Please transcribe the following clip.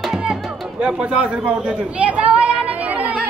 ये 50 रुपया और दे दे। ले जाओ या नहीं।